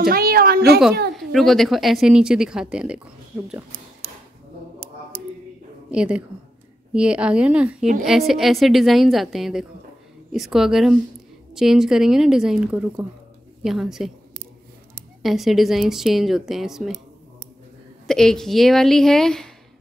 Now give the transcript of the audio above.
रुको रुको, देखो ऐसे नीचे दिखाते हैं, देखो रुक जाओ, ये देखो ये आ गया ना, ये ऐसे ऐसे डिज़ाइंस आते हैं। देखो इसको अगर हम चेंज करेंगे ना डिज़ाइन को, रुको यहाँ से ऐसे डिज़ाइंस चेंज होते हैं इसमें। तो एक ये वाली है।